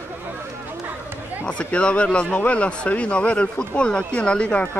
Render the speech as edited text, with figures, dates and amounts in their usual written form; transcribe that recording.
No se quedó a ver las novelas, se vino a ver el fútbol aquí en la Liga.